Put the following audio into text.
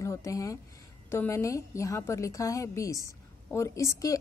होते हैं। तो मैंने यहाँ पर लिखा है 20 और इसके